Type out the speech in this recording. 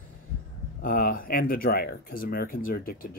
And the dryer, because Americans are addicted to